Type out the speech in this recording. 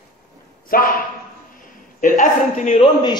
صح؟ ال afferent neuron.